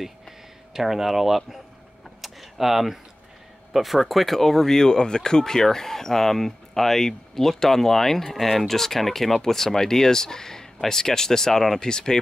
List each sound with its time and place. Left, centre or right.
0.7 s speech: centre
2.2 s a sound: centre
3.7 s speech: centre; by 5.4 s left
5.4 s speech: centre
11.9 s speech: left